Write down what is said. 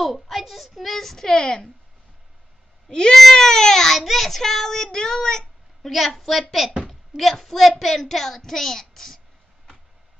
I just missed him. Yeah, that's how we do it. We gotta flip it. We gotta flip it until it ends.